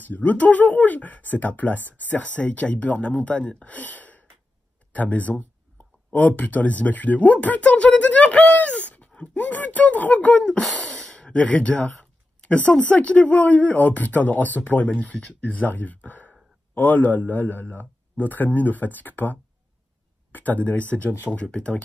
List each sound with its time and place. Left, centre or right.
0.0 s speech: left
4.9 s a sound: left
6.1 s speech: left